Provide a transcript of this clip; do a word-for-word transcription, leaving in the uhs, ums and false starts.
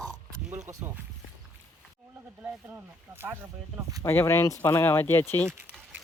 உங்களுக்கோசம். Okay friends, பனங்காய் வெட்டியாச்சு.